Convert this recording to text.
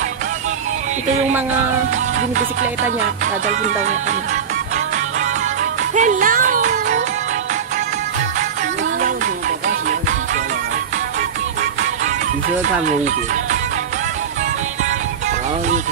Ito yung mga binibisikleta niya. Dadalhin daw niya kami. Hello! 骑车看风景，然后。